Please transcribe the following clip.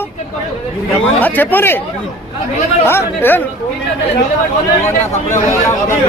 చెప్పండి. ఏం?